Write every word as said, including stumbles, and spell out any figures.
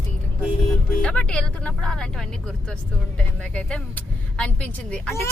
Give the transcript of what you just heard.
Feeling వస్తుంది అనమాట. But వెళ్తున్నప్పుడు అలాంటివన్నీ గుర్తొస్తూ ఉంటాయి. నాకైతే అనిపించింది అంటే.